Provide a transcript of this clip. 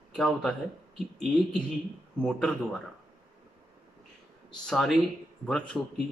क्या होता है कि एक ही मोटर द्वारा सारे वर्कशॉप की।